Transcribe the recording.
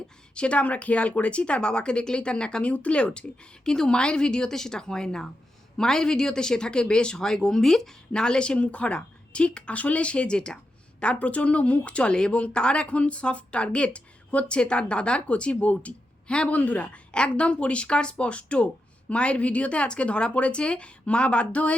সেটা আমরা খেয়াল করেছি। তার বাবাকে দেখলেই তার ন্যাকামি উতলে ওঠে, কিন্তু মায়ের ভিডিওতে সেটা হয় না। মায়ের ভিডিওতে সে থাকে বেশ হয় গম্ভীর, নাহলে সে মুখরা। ঠিক আসলে সে যেটা, তার প্রচণ্ড মুখ চলে এবং তার এখন সফট টার্গেট হচ্ছে তার দাদার কচি বউটি। হ্যাঁ বন্ধুরা, একদম পরিষ্কার স্পষ্ট মায়ের ভিডিওতে আজকে ধরা পড়েছে। মা বাধ্য হয়ে।